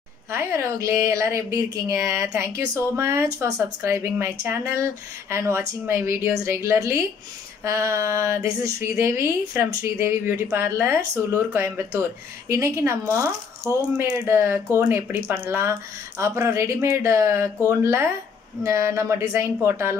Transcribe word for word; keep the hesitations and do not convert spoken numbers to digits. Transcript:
Hi வரவுகளே, எல்லாரும் எப்படி இருக்கீங்க? Thank you so much for subscribing my channel and watching my videos regularly. This is Sridevi from Sridevi Beauty Parlour, Sulur, Coimbatore. இன்னைக்கு நம்ம homemade cone எப்படி பண்ணலாம், அப்புறம் readymade கோனில் நம்ம டிசைன் போட்டாலும்.